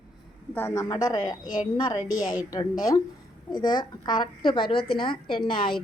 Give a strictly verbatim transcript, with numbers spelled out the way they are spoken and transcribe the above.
ഇതാ നമ്മുടെ എണ്ണ റെഡി ആയിട്ടുണ്ട്. ഇത് കറക്റ്റ് പരുവത്തിന് എണ്ണ ആയി.